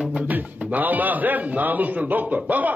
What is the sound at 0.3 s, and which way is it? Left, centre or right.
A man's voice, right.